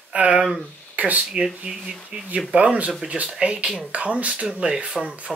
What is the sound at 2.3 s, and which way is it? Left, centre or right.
Speech, right.